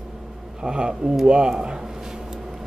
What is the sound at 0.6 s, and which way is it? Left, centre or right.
A man's voice, right.